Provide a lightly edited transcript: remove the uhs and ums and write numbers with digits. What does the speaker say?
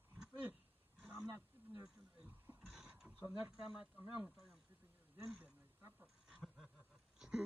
Fish. And I'm not sleeping there tonight. So next time I come here, I'm gonna tell you I'm sleeping here again, get nice supper.